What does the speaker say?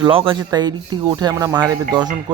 Lock আছে, তাই এদিক থেকে উঠে আমরা মহাদেবের দর্শন।